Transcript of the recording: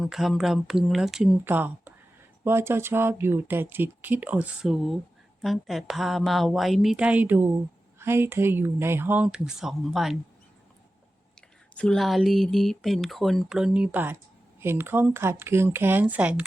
คำรำพึงแล้วจึงตอบ ว่าเจ้าชอบอยู่แต่จิตคิดอดสู ตั้งแต่พามาไว้มิได้ดู ให้เธออยู่ในห้องถึง2 วัน สุราลีนี้เป็นคนปรนนิบัติ เห็นข้องขัดเคืองแค้นแสน